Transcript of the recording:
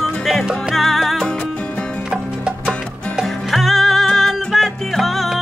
Деҳонам.